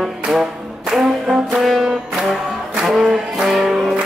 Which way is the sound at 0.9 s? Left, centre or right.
Centre.